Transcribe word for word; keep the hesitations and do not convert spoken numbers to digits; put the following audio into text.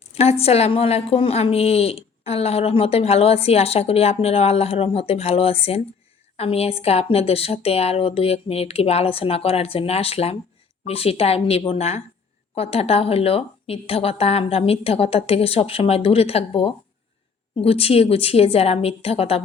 আসসালামু আলাইকুম। আমি আল্লাহর রহমতে ভালো আছি, আশা করি আপনারাও আল্লাহর রহমতে ভালো আছেন। আমি আজকে আপনাদের সাথে আরও দুই এক মিনিট কিবা আলোচনা করার জন্য আসলাম, বেশি টাইম নিব না। কথাটা হলো মিথ্যা কথা, আমরা মিথ্যা কথার থেকে সবসময় দূরে থাকব। গুছিয়ে গুছিয়ে যারা মিথ্যা কথা।